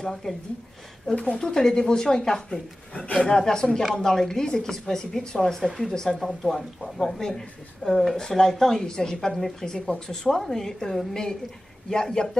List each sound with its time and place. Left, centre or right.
0.1 s speech: centre
1.1 s speech: left
2.9 s speech: left
3.3 s speech: centre
8.2 s speech: centre